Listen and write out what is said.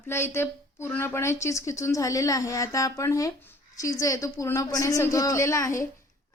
आपल्या इथे पूर्णपणे चीज खिचून झालेला आहे. आता आपण हे चीज आहे तो पूर्णपणे सगळं घेतलेला आहे.